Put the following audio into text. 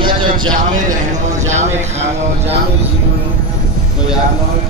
जब जामे रहनो, जामे खानो, जामे जीवनो, तो यार नो।